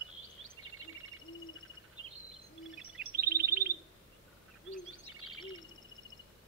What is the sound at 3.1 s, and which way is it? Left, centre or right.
Bird, right.